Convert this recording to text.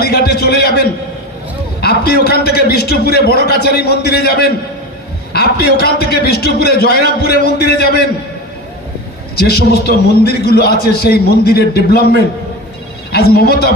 কালীঘাটে চলে যাবেন, আপনি ওখান থেকে বিষ্ণুপুরে বড় কাছারি মন্দিরে যাবেন, আপনি ওখান থেকে বিষ্ণুপুরে জয়রামপুরে মন্দিরে যাবেন। যে সমস্ত মন্দিরগুলো আছে সেই মন্দিরের ডেভেলপমেন্ট আজ মমতা।